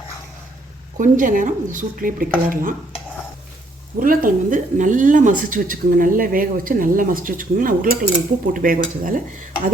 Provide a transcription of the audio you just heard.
கொஞ்ச நேரம் இந்த சூட்லேயே இப்படி கிளறலாம். உருளைக்கிழங்கு வந்து நல்லா மசிச்சு வச்சுக்கோங்க. நல்லா வேக வச்சு நல்லா மசிச்சு வச்சுக்கோங்க. நான் உருளைக்கிழங்கு உப்பு போட்டு வேக வச்சதால் அது.